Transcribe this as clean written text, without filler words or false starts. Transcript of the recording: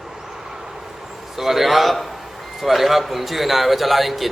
สวัสดีครับ สวัสดีครับ ผมชื่อนายวัชระยังกิจ